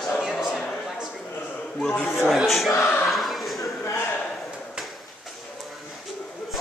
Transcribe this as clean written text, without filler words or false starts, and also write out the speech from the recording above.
Will he flinch?